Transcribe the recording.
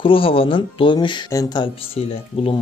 Kuru havanın doymuş entalpisiyle bulunması.